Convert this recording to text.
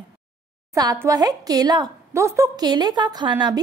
सातवां है केला। दोस्तों, केले का खाना भी